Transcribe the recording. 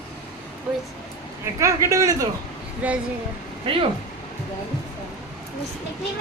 કા કેડે વેલે તો? કયો?